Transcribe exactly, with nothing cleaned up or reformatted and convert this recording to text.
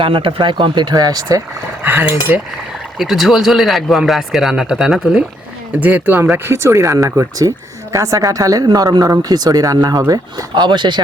রান্নাটা প্রায় কমপ্লিট হয়ে আসছে। আর এই যে একটু ঝোল ঝোলে রাখবো আমরা আজকে রান্নাটা, তাই না তুলি? যেহেতু আমরা খিচুড়ি রান্না করছি, কাঁচা কাঁঠালের নরম নরম খিচুড়ি রান্না হবে। অবশেষে।